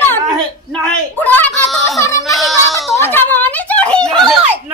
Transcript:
नहीं, नहीं। बुढ़ा का तो शर्म नहीं लागत, तो जवानी चढ़ी है।